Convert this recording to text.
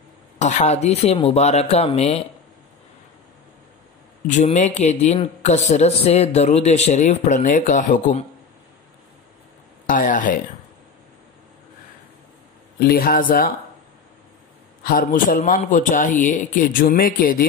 अहादीस मुबारका में जुमे के दिन कसरत से दरूद शरीफ पढ़ने का हुक्म आया है। लिहाजा हर मुसलमान को चाहिए कि जुमे के दिन।